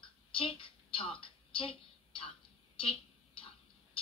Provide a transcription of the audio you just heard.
Tick tock, tick tock, tick tock.